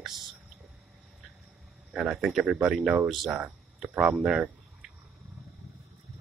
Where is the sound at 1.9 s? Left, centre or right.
Centre.